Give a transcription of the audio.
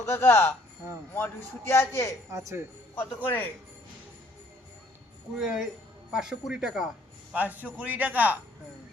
কাকা, হ্যাঁ। মটরশুঁটি আছে? আছে। কত করে? 520 টাকা। 520 টাকা। হ্যাঁ।